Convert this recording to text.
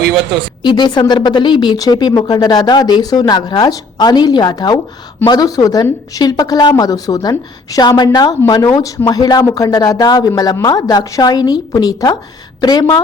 ಇವತ್ತು ಇದೇ ಸಂದರ್ಭದಲ್ಲಿ ಬಿಜೆಪಿ ಮುಖಂಡರಾದ ದೇಸು ನಾಗರಾಜ್, ಅನಿಲ್ ಯಾದವ್, ಮಧುಸೂದನ್, ಶಿಲ್ಪಕಲಾ ಮಧುಸೂದನ್, ಶಾಮಣ್ಣ, ಮನೋಜ್, ಮಹಿಳಾ ಮುಖಂಡರಾದ ವಿಮಲಮ್ಮ, ದಾಕ್ಷಾಯಿಣಿ, ಪುನೀತ, ಪ್ರೇಮ,